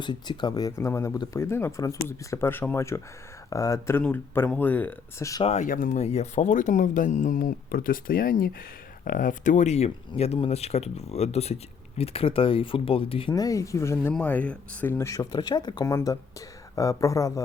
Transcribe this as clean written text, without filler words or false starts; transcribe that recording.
Досить цікавий, як на мене, буде поєдинок. Французи після першого матчу 3-0 перемогли США, явними є фаворитами в даному протистоянні. В теорії, я думаю, нас чекає тут досить відкритий футбол від Гвінеї, який вже не має сильно що втрачати. Команда програла.